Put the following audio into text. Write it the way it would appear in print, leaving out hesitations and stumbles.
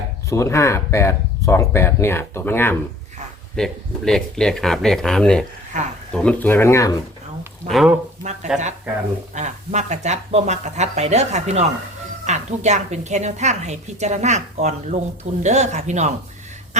05828เนี่ย ตัวมันงาม ค่ะ เลขหาบเลขหามเนี่ย ค่ะ ตัวมันสวยมันงาม เอา เอา มากกระจัด การ มากกระจัดบ่มากกระทัดไปเด้อค่ะพี่น้อง อ่านทุกอย่างเป็นแค่แนวทางให้พิจารณาก่อนลงทุนเด้อค่ะพี่น้อง